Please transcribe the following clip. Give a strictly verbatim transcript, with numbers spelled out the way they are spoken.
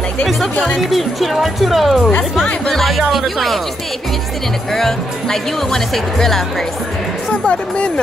Like they really be on that. Sometimes you be treated right too though. That's fine, but like if you were interested, if you're interested in a girl, like you would want to take the girl out first. Something about the men.